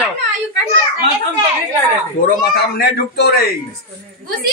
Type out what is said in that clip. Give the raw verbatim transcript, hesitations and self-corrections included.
तोरो माथा में नहीं ढुकतो रे।